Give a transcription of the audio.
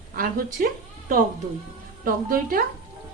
আর হচ্ছে টক দই। টক দইটা।